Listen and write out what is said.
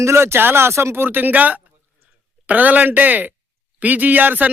ఇందులో చాలా అసంపూర్తిగా ప్రజలంటే పీజీఆర్స్.